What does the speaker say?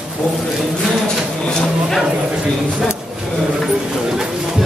Och det är med en.